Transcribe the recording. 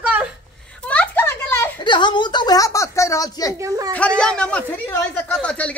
माछ कहाँ गेलै? अरे हमहूँ तऽ वएह बात कहि रहल छियै, खरिया में मछली रहै से कतऽ चलि।